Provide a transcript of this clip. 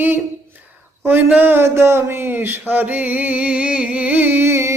ওই না দামি শাড়ি।